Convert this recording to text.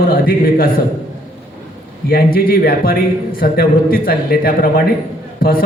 अधिक विकासक यांची जी व्यापारी सध्या वृत्ती चालली आहे, त्याप्रमाणे.